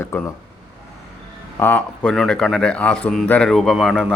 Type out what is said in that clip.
നിൽക്കുന്നു. ആ പൊന്നുണ്ണിക്കണ്ണന്റെ ആ സുന്ദര രൂപമാണ്.